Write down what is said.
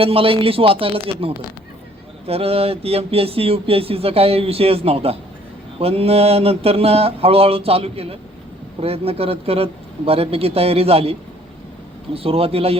मला इंग्लिश वाचायलाच येत नव्हतं, तर ती MPSC UPSCचा काही विषयच नव्हता. पण नंतरनं हळूहळू चालू केलं, प्रयत्न करत करत बऱ्यापैकी तयारी झाली. सुरुवातीला.